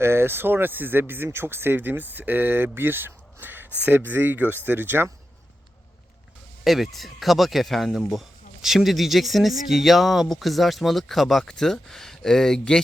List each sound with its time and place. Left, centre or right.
0.0 s speech: right
6.7 s speech: centre